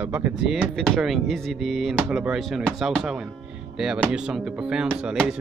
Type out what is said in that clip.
Bakaji featuring Easy D in collaboration with Sao Sao, and they have a new song to perform. So ladies